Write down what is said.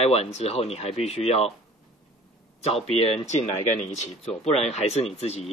完之后，你还必须要找别人进来跟你一起做，不然还是你自己。